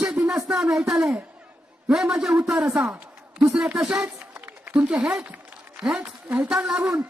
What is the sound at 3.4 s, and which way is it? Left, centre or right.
Speech, centre.